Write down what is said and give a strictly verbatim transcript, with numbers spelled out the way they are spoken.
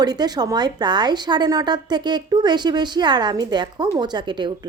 ঘড়িতে সময় প্রায় সাড়ে নটার থেকে একটু বেশি বেশি, আর আমি দেখো মোচা কেটে উঠলাম।